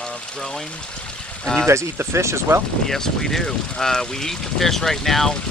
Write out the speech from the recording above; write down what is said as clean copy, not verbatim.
Of growing. And you guys eat the fish as well? Yes, we do. We eat the fish right now.